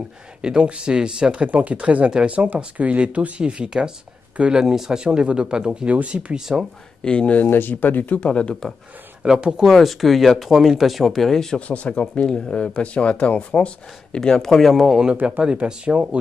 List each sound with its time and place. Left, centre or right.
0.4 s speech: right
1.4 s speech: right
6.4 s speech: centre
7.1 s speech: left
7.4 s speech: left
8.2 s speech: left
9.2 s speech: centre
9.7 s speech: centre
11.3 s speech: centre
11.6 s speech: left; by 15.0 s centre
15.5 s speech: right